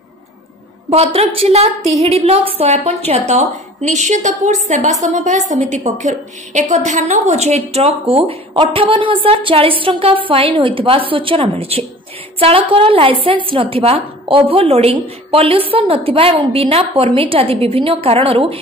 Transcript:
ଭଦ୍ରକ ଜିଲ୍ଲା Tihidi block soya panchayat Nishchintapur ସେବା ସମବାୟ ସମିତି ପକ୍ଷରୁ ଏକ ଧାନ ବୋଝେଇ ଟ୍ରକ୍କୁ 58,040 ଟଙ୍କା ଫାଇନ୍ ହୋଇଥିବା ସୂଚନା ମିଳିଛି। ଚାଳକର ଲାଇସେନ୍ସ ନଥିବା, ଓଭରଲୋଡିଂ, ପଲ୍ୟୁସନ ନଥିବା ଏବଂ ବିନା ପରମିଟ୍ ଆଦି ବିଭିନ୍ନ କାରଣରୁ।